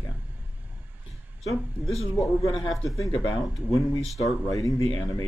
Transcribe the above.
So this is what we're going to have to think about when we start writing the animated.